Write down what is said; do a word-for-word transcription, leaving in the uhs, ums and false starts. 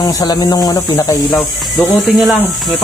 Ang salamin ng ano, pinakailaw. Dukutin nyo lang. May